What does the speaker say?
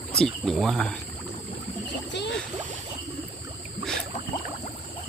Txim duav.